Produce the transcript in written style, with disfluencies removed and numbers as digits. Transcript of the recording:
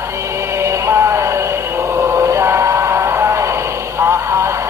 මල් පූජාවයි අහස.